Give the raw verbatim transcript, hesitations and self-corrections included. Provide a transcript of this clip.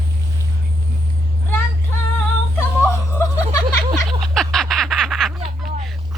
ร้านข้าวขโมย เรียบร้อย